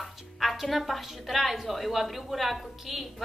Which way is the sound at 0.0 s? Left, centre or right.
Centre.